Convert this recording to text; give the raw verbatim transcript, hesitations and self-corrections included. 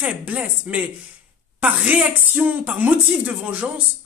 Faiblesse, mais par réaction, par motif de vengeance.